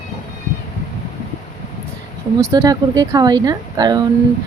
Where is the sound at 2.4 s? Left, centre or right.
Centre.